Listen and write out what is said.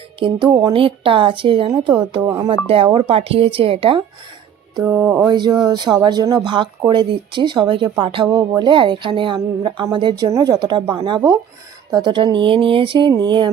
কিন্তু অনেকটা আছে জানো তো। তো আমার দেওর পাঠিয়েছে এটা, তো ওই যে সবার জন্য ভাগ করে দিচ্ছি, সবাইকে পাঠাবো বলে। আর এখানে আমাদের জন্য যতটা বানাবো ততটা নিয়ে নিয়েছি, নিয়ে।